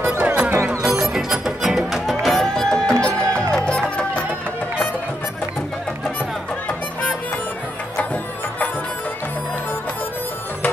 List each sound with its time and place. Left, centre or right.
0.2 s music: right
0.8 s music: centre
8.0 s music: left